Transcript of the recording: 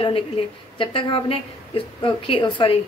होने के लिए। जब तक हम अपने सॉरी।